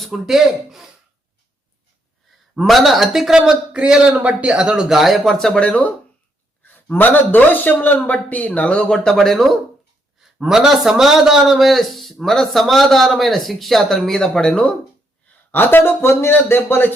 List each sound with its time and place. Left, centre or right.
0.0 s a man's voice: centre
2.6 s a man's voice: centre
4.1 s speech: right
4.9 s a man's voice: centre
5.5 s speech: left
6.6 s a sound: left
6.8 s a man's voice: left
8.9 s a man's voice: centre
10.3 s a man's voice: centre
15.5 s speech: left